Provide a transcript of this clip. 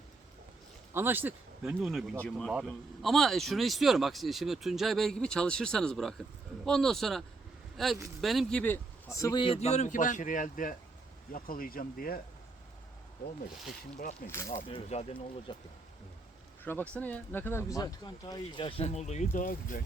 Anlaştık. Ben de ona bineceğim artık. Bıraktım abi. Ama şunu istiyorum bak, şimdi Tuncay Bey gibi çalışırsanız bırakın. Ondan sonra benim gibi sıvıyı İlk yıldan bu diyorum ki ben başarıyı elde yakalayacağım diye olmayacak. Peşini bırakmayacaksın abi. Evet. Mücadele olacak yani. Şuna baksana ya, ne kadar güzel. Mantıken daha iyi. İlaçlama olayı daha güzel.